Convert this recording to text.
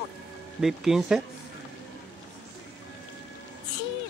VIP 15. Sí.